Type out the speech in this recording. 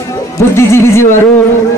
बुद्धिजीवीज्यूहरू।